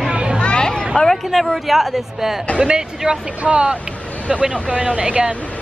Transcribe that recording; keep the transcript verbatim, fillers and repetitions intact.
I reckon they're already out of this bit. We made it to Jurassic Park, but we're not going on it again.